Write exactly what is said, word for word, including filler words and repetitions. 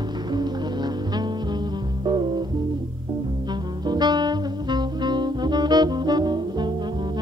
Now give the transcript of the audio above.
(no speech)